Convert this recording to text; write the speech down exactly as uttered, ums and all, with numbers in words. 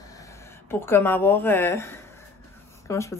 Pour comme avoir, euh, comment je peux